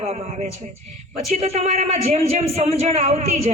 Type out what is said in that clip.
આવે છે. પછી તો તમારામાં જેમ જેમ સમજણ આવતી જાય.